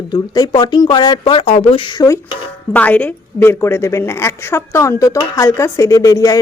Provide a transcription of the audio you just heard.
তাই পটিং করার পর অবশ্যই বাইরে বের করে দেবেন না, এক সপ্তাহ অন্তত হালকা শেডেড এরিয়ায়।